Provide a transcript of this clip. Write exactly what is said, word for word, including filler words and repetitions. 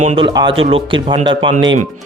মণ্ডল আজও লক্ষ্মীর ভাণ্ডার পাননি।